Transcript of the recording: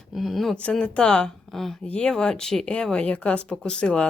Ну, це не та Єва чи Ева, яка спокусила.